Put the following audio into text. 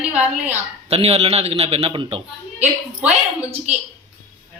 தண்ணி வரலையா? தண்ணி வரலன்னா அதுக்கு நான் இப்போ என்ன பண்ணிட்டோம்? போயிடும் முஞ்சிக்கு.